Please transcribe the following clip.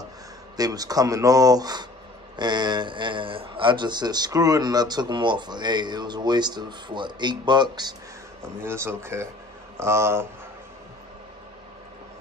They was coming off, and I just said screw it, and I took them off. Hey, it was a waste of what, $8. I mean, it's okay.